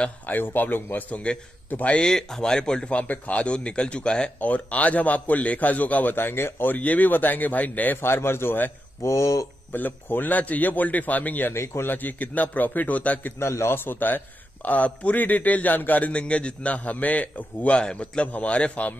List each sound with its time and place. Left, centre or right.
0.3 s a man's voice: left
8.0 s a man's voice: left
9.0 s speech: left
9.7 s a man's voice: left
11.5 s a man's voice: left
11.9 s a man's voice: left
13.4 s a man's voice: left; by 18.9 s centre